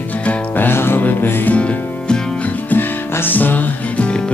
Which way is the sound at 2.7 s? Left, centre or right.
Left.